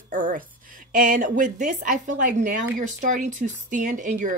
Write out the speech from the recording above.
Earth. And with this, I feel like now you're starting to stand in your